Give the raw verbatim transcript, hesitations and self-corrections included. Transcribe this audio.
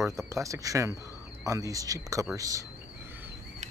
The plastic trim on these cheap covers.